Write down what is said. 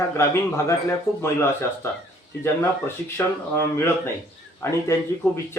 ग्रामीण भागातल्या खूप महिला अशा असतात की ज्यांना प्रशिक्षण मिळत नाही आणि त्यांची खूप इच्छा.